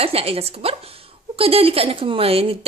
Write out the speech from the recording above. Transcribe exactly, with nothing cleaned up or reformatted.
العائلة تكبر، وكذلك انكم يعني.